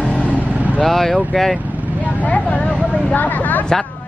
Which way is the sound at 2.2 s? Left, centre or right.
Left.